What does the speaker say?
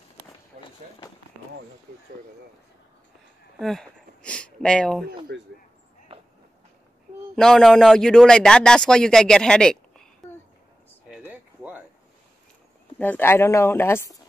What do you say? No, you have to throw it like that. Bèo. Frisbee. No, no, no. You do like that. That's why you guys get headache. Headache? Why? That's, I don't know. That's.